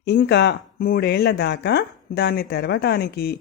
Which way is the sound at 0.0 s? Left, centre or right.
Left.